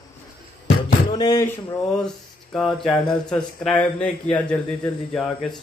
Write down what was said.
तो जिन्होंने शमरोज़ का चैनल सब्सक्राइब नहीं किया, जल्दी जल्दी जाके।